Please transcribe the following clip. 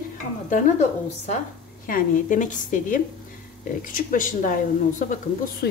Ama dana da olsa, yani demek istediğim küçük başında hayvan olsa, bakın bu suyu.